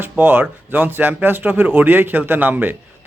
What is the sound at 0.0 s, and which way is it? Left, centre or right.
A man's voice, right.